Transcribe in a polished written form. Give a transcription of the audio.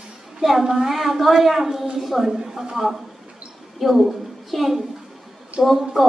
แต่ไม้ก็ยังมีส่วนประกอบ อยู่ เช่น วงก